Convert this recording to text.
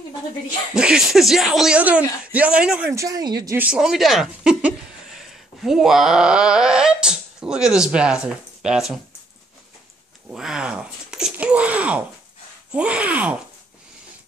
Another video. Look at this. Yeah, well, the other one. The other. I know. I'm trying. You're slowing me down. What? Look at this bathroom. Bathroom. Wow. Wow. Wow.